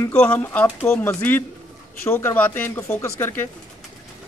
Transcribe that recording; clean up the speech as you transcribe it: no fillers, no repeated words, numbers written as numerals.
इनको हम आपको मज़ीद शो करवाते हैं, इनको फोकस करके।